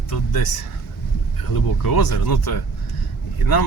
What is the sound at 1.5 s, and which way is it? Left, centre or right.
Speech, left.